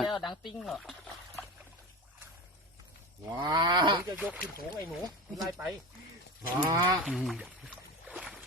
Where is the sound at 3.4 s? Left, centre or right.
Right.